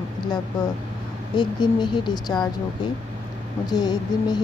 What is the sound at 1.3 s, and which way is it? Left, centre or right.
Speech, centre.